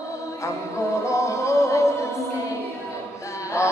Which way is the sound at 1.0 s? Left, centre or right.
Left.